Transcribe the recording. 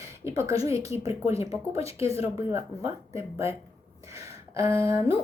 І покажу, які прикольні покупочки я зробила в АТБ. Ну,